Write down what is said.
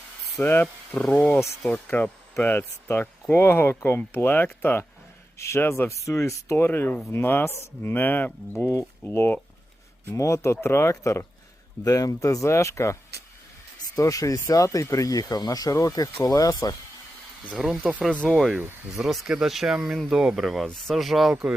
Це просто капець. Такого комплекта ще за всю історію в нас не було. Мототрактор ДМТЗшка 160 приїхав на широких колесах з ґрунтофрезою, з розкидачем міндобрива, з сажалкою.